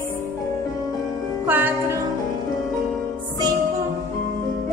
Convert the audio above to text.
4, 5.